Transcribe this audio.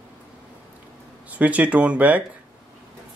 Switch it on back.